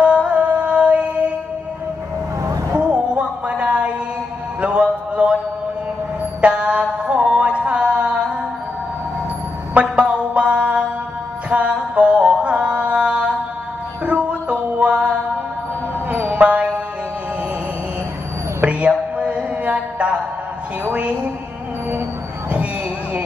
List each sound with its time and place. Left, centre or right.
0.0 s music: right
2.7 s a sound: right
6.4 s music: right
9.8 s music: right
14.8 s mantra: right
16.1 s music: right
18.9 s mantra: centre
20.9 s music: right